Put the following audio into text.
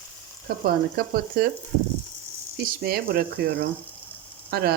Kapağını kapatıp pişmeye bırakıyorum. Ara.